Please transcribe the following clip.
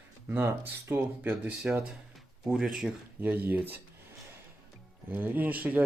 На 150 курячих яєць. Інші